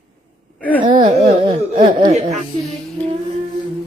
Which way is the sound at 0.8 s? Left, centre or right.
Centre.